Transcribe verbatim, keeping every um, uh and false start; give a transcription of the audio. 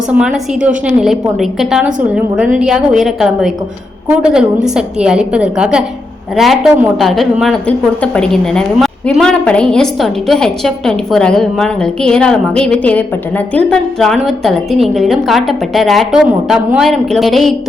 மோசமான சீதோஷ்ண நிலை போன்ற இக்கட்டான சூழலிலும் உடனடியாக உயர கிளம்ப வைக்கும் கூடுதல் உந்து சக்தியை அளிப்பதற்காக ரேட்டோ மோட்டார்கள் விமானத்தில் பொருத்தப்படுகின்றன. விமானப்படையின் S twenty two, H F twenty four ரக விமானங்களுக்கு ஏராளமாக இவை தேவைப்பட்டன. தில்பந்த் ராணுவ தளத்தில் எங்களிடம் காட்டப்பட்ட ரேட்டோ மோட்டார் மூவாயிரம் கிலோ எடையை.